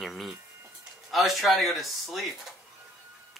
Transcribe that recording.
Your meat. I was trying to go to sleep.